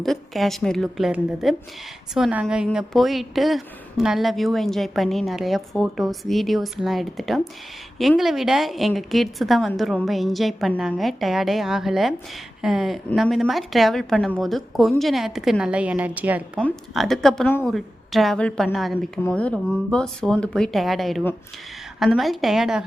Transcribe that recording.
காஷ்மீர் லுக்கில் இருந்தது. ஸோ நாங்கள் இங்கே போயிட்டு நல்லா வியூ என்ஜாய் பண்ணி நிறையா ஃபோட்டோஸ், வீடியோஸ் எல்லாம் எடுத்துட்டோம். எங்களை விட எங்கள் கிட்ஸு தான் வந்து ரொம்ப என்ஜாய் பண்ணாங்க. டயர்டே ஆகலை. நம்ம இந்த மாதிரி ட்ராவல் பண்ணும்போது கொஞ்ச நேரத்துக்கு நல்லா எனர்ஜியாக இருப்போம். அதுக்கப்புறம் ஒரு ட்ராவல் பண்ண ஆரம்பிக்கும் போது ரொம்ப சோர்ந்து போய் டயர்டாயிடுவோம். அந்த மாதிரி டயர்டாக.